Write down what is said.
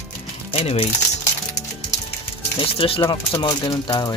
Anyways, may stress lang ako sa mga ganun tao.